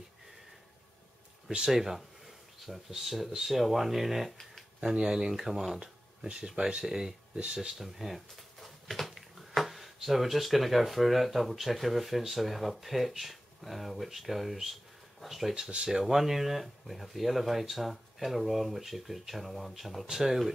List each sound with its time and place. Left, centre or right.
1.7 s speech: centre
5.8 s speech: centre